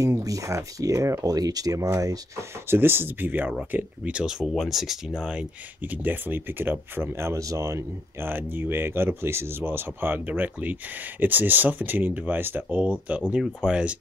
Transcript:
We have here all the HDMIs. So this is the PVR Rocket, retails for $169. You can definitely pick it up from Amazon, Newegg, other places, as well as Hauppauge directly. It's a self-containing device that only requires